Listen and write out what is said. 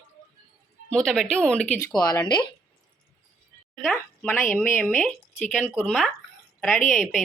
మూత పెట్టి ఉడికించుకోవాలండి. మన ఎమ్మి ఎమ్మి చికెన్ కుర్మా రెడీ అయిపోయింది.